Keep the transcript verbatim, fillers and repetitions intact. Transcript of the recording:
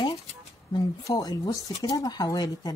من فوق الوسط كده بحوالي.